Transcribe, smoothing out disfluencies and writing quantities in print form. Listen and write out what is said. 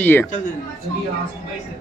चलिए।